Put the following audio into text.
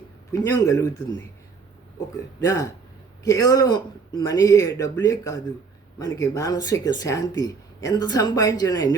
పుణ్యం కలుగుతుంది. కేవలం మనీయే, డబ్బులే కాదు, మనకి మానసిక శాంతి. ఎంత సంపాదించినా ఎన్ని.